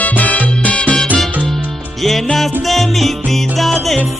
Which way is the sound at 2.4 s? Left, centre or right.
Centre.